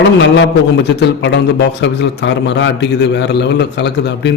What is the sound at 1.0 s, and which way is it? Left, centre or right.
A man's voice, left.